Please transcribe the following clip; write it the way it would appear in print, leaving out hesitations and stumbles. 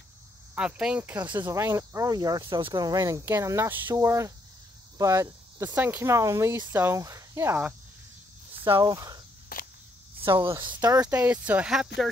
I think because it's raining earlier, so it's going to rain again. I'm not sure, but the sun came out on me, so yeah. So it's Thursday, so happy Thursday.